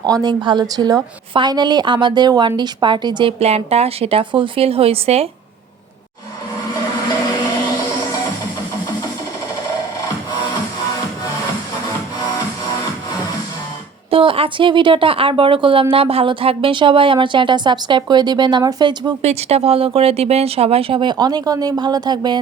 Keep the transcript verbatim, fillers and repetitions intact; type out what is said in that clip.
অনেক ভালো ছিল। ফাইনালি আমাদের one dish party যে প্ল্যানটা সেটা ফুলফিল হয়েছে। তো আজকে ভিডিওটা আর বড় করলাম না। ভালো থাকবেন সবাই, আমার চ্যানেলটা সাবস্ক্রাইব করে দিবেন, আমার ফেসবুক পেজটা ফলো করে দিবেন। সবাই সবাই অনেক অনেক ভালো থাকবেন।